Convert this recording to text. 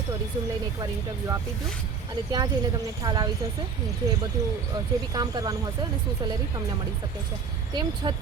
તો રિઝ્યુમ લઈને એકવાર ઇન્ટરવ્યૂ આપી દો અને ત્યાં જઈને તમને ખ્યાલ આવી જશે જે બધું જે બી કામ કરવાનું હશે અને શું સેલેરી તમને મળી શકે છે. તેમ છતાં.